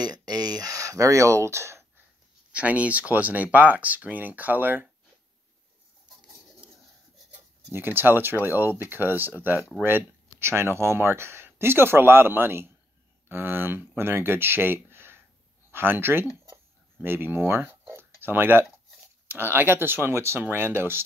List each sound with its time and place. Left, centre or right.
0.0 s a sound: right
2.5 s speech: centre
7.7 s speech: right